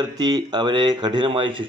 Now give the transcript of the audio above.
അവരെ കഠിനമായി.